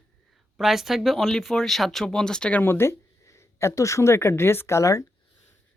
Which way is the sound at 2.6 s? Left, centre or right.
Left.